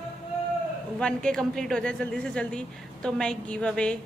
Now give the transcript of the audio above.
1K complete हो जाए जल्दी से जल्दी तो मैं गिव अवे।